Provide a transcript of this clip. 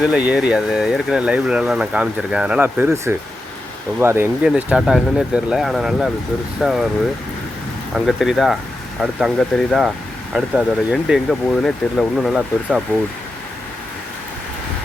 இதில் ஏரி, அது ஏற்கனவே லைவ்லலாம் நான் காமிச்சிருக்கேன். அதனால் பெருசு ரொம்ப. அது எங்கேருந்து ஸ்டார்ட் ஆகுதுன்னே தெரில. ஆனால் நல்லா அது பெருசாக வருது. அங்கே தெரியுதா? அடுத்து அங்கே தெரியுதா? அடுத்து அதோட எண்டு எங்கே போகுதுன்னே தெரில. இன்னும் நல்லா பெருசாக போகுது.